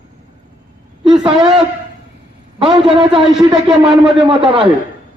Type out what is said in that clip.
की साहेब, बहुजनाचं 80% माणमध्ये मतदान आहे.